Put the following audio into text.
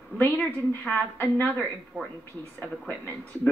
Lehner didn't have another important piece of equipment.